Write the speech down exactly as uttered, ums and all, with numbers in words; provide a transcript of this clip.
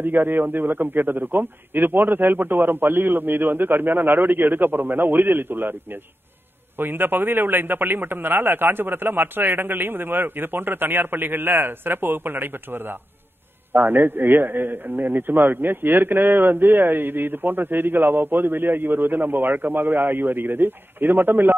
அதிகாரியை வந்து விளக்கம் கேட்டதற்கும் இது போன்று செயல்பட்டு வரும் பள்ளிகள் மீது வந்து கடுமையான நடவடிக்கை எடுக்கப்படும் என உறுதியளித்துள்ளார் விக்னேஷ். இப்போ இந்த பகுதியில் உள்ள இந்த பள்ளி மட்டும்தானா, காஞ்சிபுரத்துல மற்ற இடங்கள்லையும் இது இது போன்ற தனியார் பள்ளிகள்ல சிறப்பு வகுப்புகள் நடைபெற்று வருதா? நிச்சயமா விக்னேஷ், ஏற்கனவே வந்து இது இது போன்ற செய்திகள் அவ்வப்போது வெளியாகி வருவது நம்ம வழக்கமாகவே ஆகி வருகிறது. இது மட்டும் இல்லாமல்.